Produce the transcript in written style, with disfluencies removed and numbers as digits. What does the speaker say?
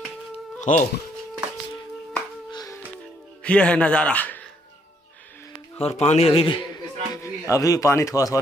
हो, ये है नज़ारा। और पानी अभी भी पानी थोड़ा थोड़ा।